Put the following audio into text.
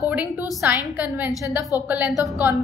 According to sign convention, the focal length of